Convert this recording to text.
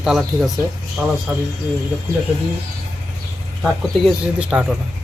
তালা ঠিক আছে, তালা চাবি এটা খুলে দিয়ে স্টার্ট করতে গিয়ে যদি স্টার্ট হয় না।